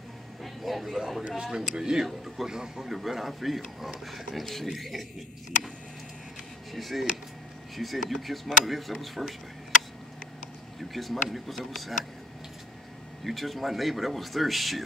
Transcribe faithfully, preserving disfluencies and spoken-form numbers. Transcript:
The longest alligator swims the year, the quicker I fuck, the better I feel. Uh, and she, she, she said, she said, you kissed my lips, that was first base. You kissed my nipples, that was second. You touched my neighbor, that was third shit.